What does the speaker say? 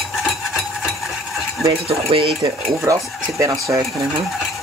Wij eten toch, wij eten overal zit bijna suiker in, hè?